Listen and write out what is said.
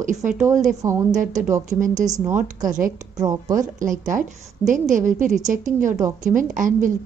If at all they found that the document is not correct, proper like that, then they will be rejecting your document and will